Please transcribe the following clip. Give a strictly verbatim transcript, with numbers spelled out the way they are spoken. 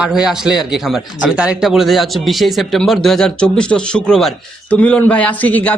পার হয়ে আসলে আর কি খামার। আমি তারিখটা বলে দিই, হচ্ছে বিশে সেপ্টেম্বর দুই হাজার চব্বিশ শুক্রবার। তো মিলন ভাই, আজকে কি?